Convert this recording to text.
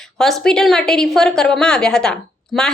Hospital માટે refer કરવામાં આવ્યા હતા.